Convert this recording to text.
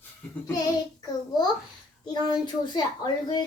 케이크고 이건 조수의 얼굴.